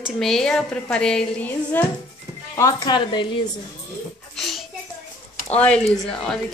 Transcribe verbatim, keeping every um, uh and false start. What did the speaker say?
E meia, eu preparei a Elisa. Ó a cara da Elisa. Ó, Elisa, olha.